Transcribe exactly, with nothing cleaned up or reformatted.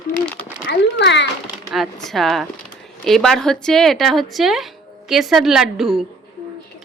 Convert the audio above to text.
আলু মাছ। আচ্ছা, এবার হচ্ছে এটা হচ্ছে কেসার লাড্ডু।